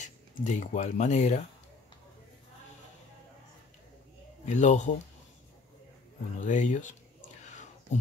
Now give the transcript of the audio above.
De igual manera, el ojo, uno de ellos, un